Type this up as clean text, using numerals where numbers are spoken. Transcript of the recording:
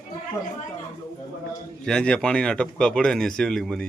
જ્યાં જ્યાં પાણીના ટપકા પડે ને શિવલિંગ બની.